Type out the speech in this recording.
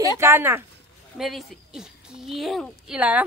Mexicana me dice, ¿y quién? Y la